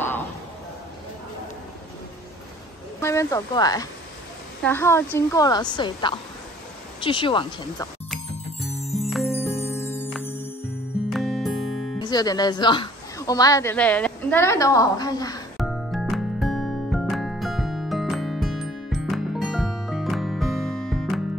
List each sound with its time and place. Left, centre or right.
3.0 s speech: centre
8.7 s music: centre
12.0 s speech: centre
15.5 s music: centre